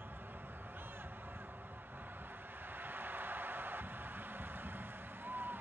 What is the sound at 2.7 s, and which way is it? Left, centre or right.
Music, right.